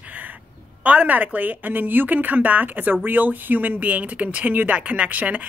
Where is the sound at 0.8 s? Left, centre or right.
Right.